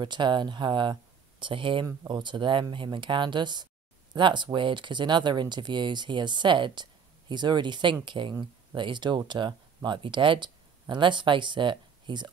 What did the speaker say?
Return her to him or to them, him and Candace. That's weird because in other interviews he has said he's already thinking that his daughter might be dead. And let's face it, he's